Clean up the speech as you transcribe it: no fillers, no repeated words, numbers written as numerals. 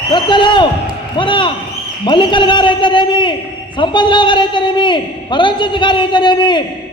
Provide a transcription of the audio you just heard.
పెద్దలు మన మల్లికల్ గారు అయితేనేమి, సంపదరావు గారు అయితేనేమి, పరంజిత్ గారు అయితేనేమి,